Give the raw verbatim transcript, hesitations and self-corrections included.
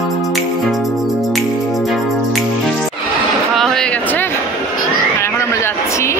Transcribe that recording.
খাওয়া হয়ে গেছে, আর এখন আমরা যাচ্ছি।